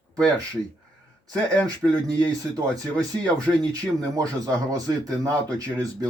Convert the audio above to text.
Перший. Це ендшпіль однієї ситуації. Росія вже нічим не може загрозити НАТО через